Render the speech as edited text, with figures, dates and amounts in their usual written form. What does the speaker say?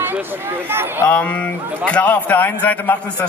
Klar, auf der einen Seite macht uns das